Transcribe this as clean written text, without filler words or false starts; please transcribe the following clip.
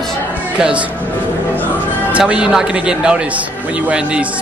Because tell me you're not going to get noticed when you're wearing these.